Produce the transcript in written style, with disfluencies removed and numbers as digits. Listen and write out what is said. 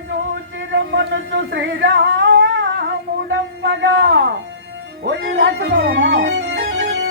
చూచిరమనుచు శ్రీరాముడంబగా. ఓ రాక్షసులమా.